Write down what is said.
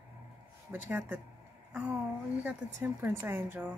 But you got the, oh, you got the Temperance Angel.